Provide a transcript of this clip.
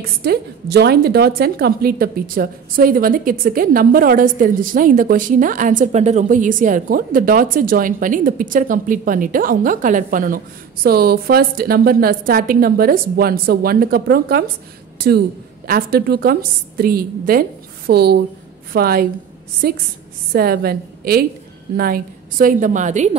Next, join the dots and complete the picture. So இது வந்து கிட்ஸுக்கு number orders தெரிஞ்சிச்சுன்னா இந்த கொஷினை ஆன்சர் பண்ணுறது ரொம்ப ஈஸியாக இருக்கும். இந்த டாட்ஸை ஜாயின் பண்ணி இந்த பிக்சர் கம்ப்ளீட் பண்ணிவிட்டு அவங்க கலர் பண்ணணும். So first number, starting number is 1. So 1க்கு அப்புறம் comes 2, after 2 comes 3, then 4, 5, 6, 7, 8, 9. So இந்த மாதிரி.